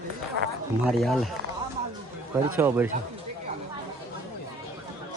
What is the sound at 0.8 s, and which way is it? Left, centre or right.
Speech, centre.